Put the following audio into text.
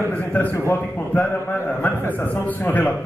Apresentar seu voto em contrário à manifestação do senhor relator.